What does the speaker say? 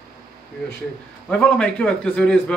Hülyeség. Majd valamelyik következő részben.